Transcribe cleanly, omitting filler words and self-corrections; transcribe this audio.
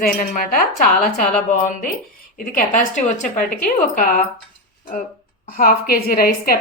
అనమాట. చాలా చాలా బాగుంది. ఇది కెపాసిటీ వచ్చేప్పటికి ఒక half KG rice.